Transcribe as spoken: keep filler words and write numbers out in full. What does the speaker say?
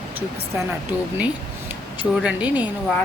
చూపిస్తాను ఆ ట్యూబ్ని. చూడండి, నేను.